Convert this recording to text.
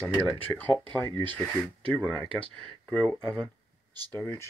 And the electric hot plate, useful if you do run out of gas. Grill, oven, stowage.